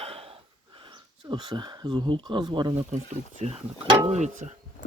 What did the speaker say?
Це все з уголка зварена конструкція, закривається.